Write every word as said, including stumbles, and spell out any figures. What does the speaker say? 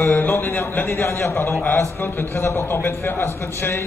L'année dernière, pardon, à Ascot, le très important Betfair Ascot Chase.